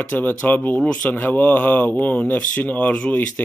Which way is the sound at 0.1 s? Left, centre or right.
Left.